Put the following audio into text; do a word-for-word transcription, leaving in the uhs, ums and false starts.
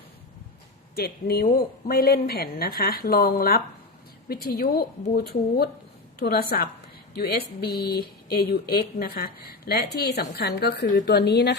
เจ็ด นิ้วไม่เล่นแผ่นนะคะ รองรับวิทยุบลูทูธโทรศัพท์ USB AUX นะคะ และที่สำคัญก็คือตัวนี้นะคะ